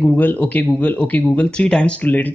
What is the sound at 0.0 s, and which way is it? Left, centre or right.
Speech, left.